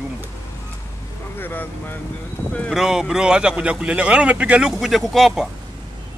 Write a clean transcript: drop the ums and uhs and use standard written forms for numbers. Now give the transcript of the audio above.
Bro, acha kuja kulelea. Unaona umepiga luku kuja kukopa.